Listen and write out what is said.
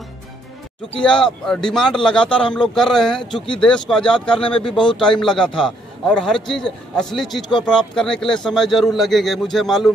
चूँकि यह डिमांड लगातार हम लोग कर रहे हैं, चूँकि देश को आज़ाद करने में भी बहुत टाइम लगा था और हर चीज़ असली चीज़ को प्राप्त करने के लिए समय जरूर लगेंगे, मुझे मालूम।